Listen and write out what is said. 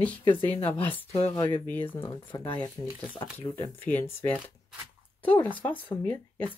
Nicht gesehen, da war es teurer gewesen und von daher finde ich das absolut empfehlenswert. So, das war's von mir. Jetzt